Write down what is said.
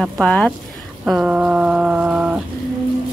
Dapat.